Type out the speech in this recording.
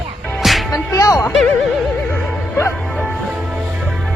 มันเปรี้ยวเหรอ?